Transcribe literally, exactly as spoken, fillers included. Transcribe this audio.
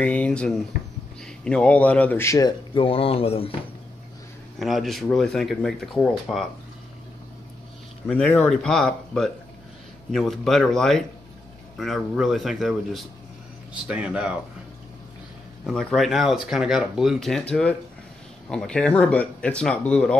Greens and, you know, all that other shit going on with them. And I just really think it'd make the corals pop. I mean, they already pop, but, you know, with better light, I mean, I really think they would just stand out. And like right now, it's kinda got a blue tint to it on the camera, but it's not blue at all.